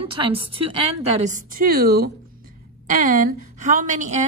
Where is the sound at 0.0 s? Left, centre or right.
Centre.